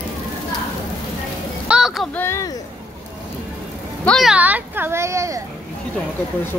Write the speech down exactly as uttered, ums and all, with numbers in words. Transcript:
あ、食べれる。まだ食べれる。ひーちゃんお腹いっぱいでしょ。